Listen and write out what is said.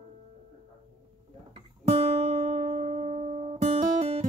(no speech)